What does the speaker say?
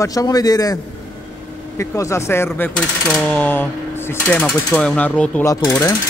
Facciamo vedere che cosa serve questo sistema. Questo è un arrotolatore.